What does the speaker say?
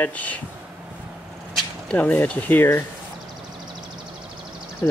Edge, down the edge of here. And